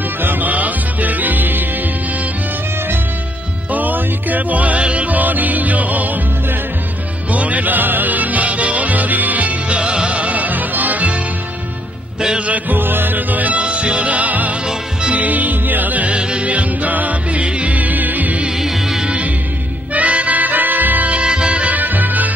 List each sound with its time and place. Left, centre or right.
0.2 s music: right
3.7 s music: right
7.3 s music: right
12.2 s music: centre
12.4 s music: right
13.6 s music: right
18.6 s music: centre
19.9 s music: right